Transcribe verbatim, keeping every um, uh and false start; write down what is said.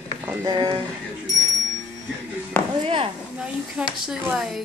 On there. Oh yeah. Now you can actually like.